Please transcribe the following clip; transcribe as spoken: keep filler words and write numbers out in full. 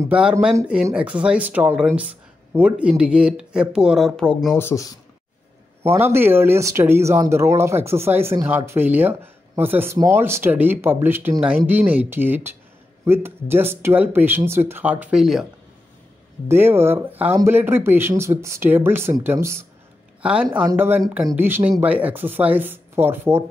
Impairment in exercise tolerance would indicate a poorer prognosis. One of the earliest studies on the role of exercise in heart failure was a small study published in nineteen eighty-eight with just twelve patients with heart failure. They were ambulatory patients with stable symptoms and underwent conditioning by exercise for four